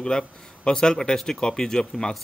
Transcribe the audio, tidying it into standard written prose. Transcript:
और self attested copy जो आपकी मार्क्स।